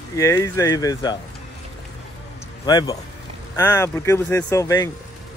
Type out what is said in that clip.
E é isso aí, pessoal. Mas bom. Ah, porque você só vem.